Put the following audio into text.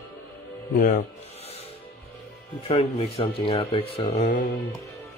Yeah. I'm trying to make something epic, so.